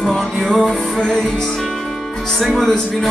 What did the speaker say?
On your face. Sing with us if you know.